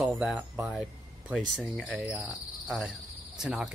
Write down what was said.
Solve that by placing a Tanaka.